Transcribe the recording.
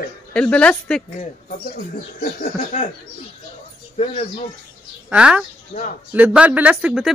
البلاستيك. فين يا زموكس؟ ها؟ نعم. الاطباق البلاستيك.